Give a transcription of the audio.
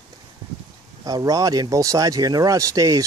rod in both sides here, and the rod stays